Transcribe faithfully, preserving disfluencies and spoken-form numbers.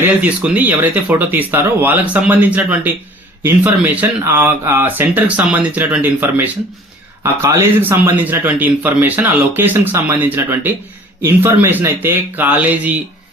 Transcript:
చర్యలు తీసుకుంది. ఎవరైతే ఫోటో తీస్తారో వాళ్ళకి సంబంధించినటువంటి ఇన్ఫర్మేషన్, ఆ సెంటర్కి సంబంధించినటువంటి ఇన్ఫర్మేషన్, ఆ కాలేజీకి సంబంధించినటువంటి ఇన్ఫర్మేషన్, ఆ లొకేషన్కి సంబంధించినటువంటి ఇన్ఫర్మేషన్ అయితే కాలేజీ.